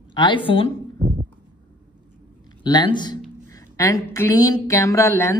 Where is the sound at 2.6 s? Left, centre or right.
Centre.